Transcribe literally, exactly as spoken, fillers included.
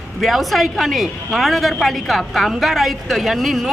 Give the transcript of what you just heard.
व्यावसायिकाने महानगरपालिका, कामगार आयुक्त यांनी.